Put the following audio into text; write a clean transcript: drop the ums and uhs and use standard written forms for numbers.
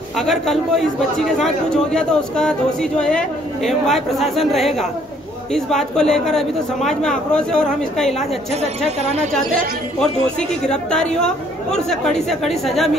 अगर कल को इस बच्ची के साथ कुछ हो गया तो उसका दोषी जो है MY प्रशासन रहेगा। इस बात को लेकर अभी तो समाज में आक्रोश है और हम इसका इलाज अच्छे से अच्छा कराना चाहते हैं और दोषी की गिरफ्तारी हो और उसे कड़ी से कड़ी सजा मिले।